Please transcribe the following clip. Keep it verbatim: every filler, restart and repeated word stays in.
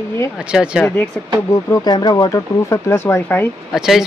ये अच्छा अच्छा, ये देख सकते हो GoPro camera water proof है प्लस वाईफाई। अच्छा।